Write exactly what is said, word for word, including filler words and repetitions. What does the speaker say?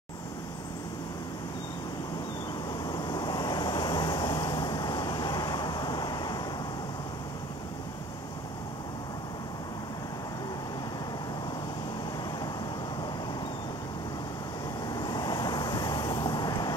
(no speech)